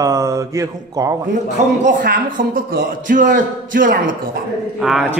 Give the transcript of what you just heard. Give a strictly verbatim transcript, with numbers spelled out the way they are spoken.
Ờ, kia không có không ạ? Không có khám, không có cửa, chưa chưa làm được cửa bảng. À.